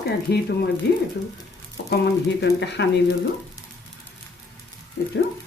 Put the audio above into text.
ঘিটো মই দি এইটো অকণমান ঘিটো এনেকৈ সানি ল'লোঁ এইটো।